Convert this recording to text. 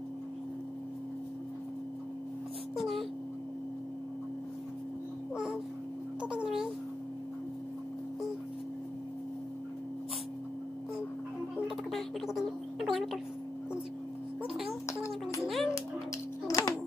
Yan na. Then, kita niyo naman. Then, yung tato ko pa, makikita niyo. Ang kulangot ko. Yan siya. Next ay, lalagyan ko na siya ng clay.